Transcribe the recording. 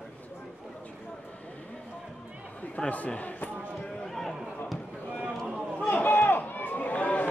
Presne.